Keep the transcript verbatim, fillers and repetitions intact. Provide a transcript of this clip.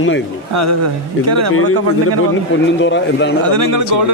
ഒന്നായിരുന്നു. അതെ അതെ എനിക്കറിയാം, നമ്മളൊക്കെ പണ്ട് ഇങ്ങനെ പൊന്നും പൊന്നുംതോറ എന്താണ്? അത് നിങ്ങൾ ഗോൾഡൻ.